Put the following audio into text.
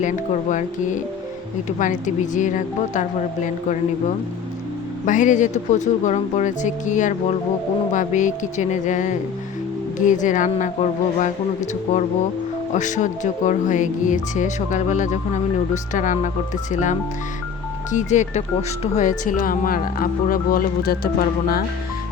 Blend করব আর কি, একটু পানিতে ভিজিয়ে রাখবো, তারপরে ব্লেন্ড করে নিব। বাইরে যেহেতু প্রচুর গরম পড়েছে, কি আর বলবো, কোনোভাবেই কিচেনে গিয়ে যে রান্না করব বা কোনো কিছু করব অসহ্যকর হয়ে গিয়েছে। সকালবেলা যখন আমি নুডলসটা রান্না করতেছিলাম, কি যে একটা কষ্ট হয়েছিল আমার, আপুরা বলে বোঝাতে পারবো না।